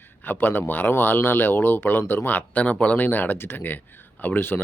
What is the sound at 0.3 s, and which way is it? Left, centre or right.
Speech, left.